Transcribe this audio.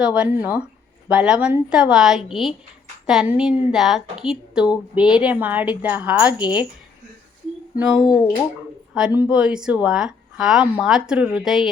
ಅಂಗವನ್ನು ಬಲವಂತವಾಗಿ ತನ್ನಿಂದ ಕಿತ್ತು ಬೇರೆ ಮಾಡಿದ ಹಾಗೆ ನೋವು ಅನುಭವಿಸುವ ಆ ಮಾತೃ ಹೃದಯ.